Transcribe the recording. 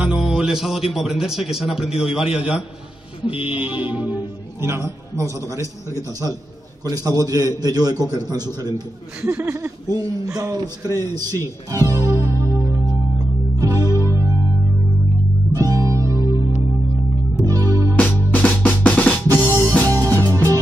No les ha dado tiempo a aprenderse, que se han aprendido hoy varias ya. Y nada, vamos a tocar esta, a ver qué tal sale. Con esta voz de Joe Cocker tan sugerente. 1, 2, 3, sí.